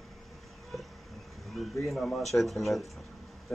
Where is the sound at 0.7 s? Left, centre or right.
Centre.